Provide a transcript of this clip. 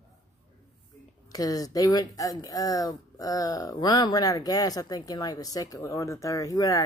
Cause they were Rum ran out of gas, I think, in like the second or the third. He ran out.